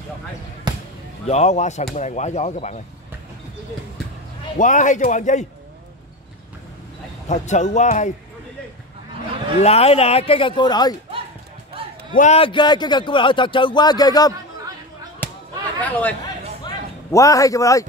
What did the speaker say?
Gió quá, sân bên này quá gió các bạn ơi. Quá hay cho Hoàng Duy. Thật sự quá hay. Lại là cái gật của đội. Quá ghê cái gật của đội, thật sự quá ghê gớm. Quá hay cho đội.